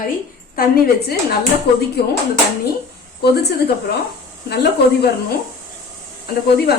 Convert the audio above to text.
மாதிரி தண்ணி வச்சு நல்லா கொதிக்கும். அந்த தண்ணி கொதிச்சதுக்கு அப்புறம் நல்லா கொதி வரணும். அந்த கொதி.